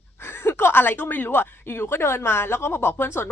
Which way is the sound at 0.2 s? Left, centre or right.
Left.